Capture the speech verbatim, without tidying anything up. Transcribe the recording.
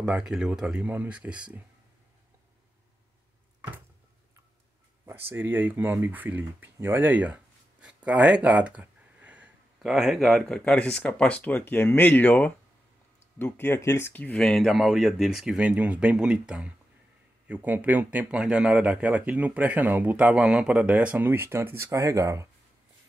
Dar aquele outro ali, mas não esqueci. Parceria aí com meu amigo Felipe. E olha aí, ó. Carregado, cara. Carregado, cara. Cara, esse capacitor aqui é melhor do que aqueles que vendem, a maioria deles que vendem uns bem bonitão. Eu comprei um tempo uma danada daquela, aquele não presta não. Eu botava uma lâmpada dessa no instante e descarregava.